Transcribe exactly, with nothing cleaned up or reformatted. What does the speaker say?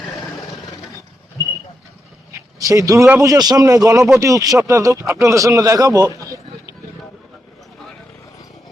সেই দুর্গাপুজোর সামনে গণপতি উৎসবটা তো আপনাদের সামনে দেখাবো।